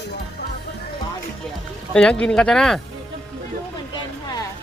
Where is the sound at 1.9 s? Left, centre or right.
Centre.